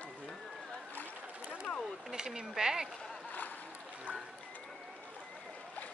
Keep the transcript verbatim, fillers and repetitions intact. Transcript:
Bin ich in meinem Bag? Nein.